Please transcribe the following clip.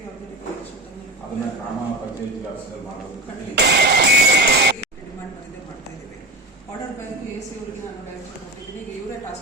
ಅದನ್ನ ಗ್ರಾಮ ಪಂಚಾಯತಿ ಆಫೀಸಲ್ಲಿ ಮಾಡಬೇಕು. ಡಿಮಾಂಡ್ ಬಂದಿದೆ, ಮಾಡ್ತಾ ಇದ್ದೀವಿ. Order bank AC ಅವರಿಗೆ ನಾನು ಡೈರೆಕ್ಷನ್ ಕೊಟ್ಟಿದ್ದೀನಿ. ಈಗ ಇವರೇ ಟಾಸ್ಕ್.